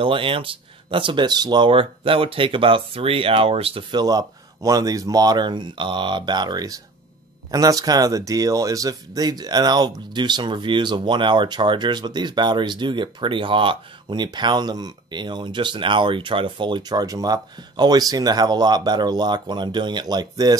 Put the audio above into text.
Milliamps. That's a bit slower. That would take about 3 hours to fill up one of these modern batteries. And that's kind of the deal, is if they, and I'll do some reviews of 1 hour chargers, but these batteries do get pretty hot when you pound them, you know, in just an hour you try to fully charge them up. I always seem to have a lot better luck when I'm doing it like this.